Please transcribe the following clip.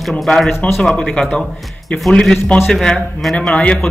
इसका mobile responsive आपको दिखाता हूँ। ये फुल्ली रिस्पॉन्सिव है, मैंने बनाई है खुद।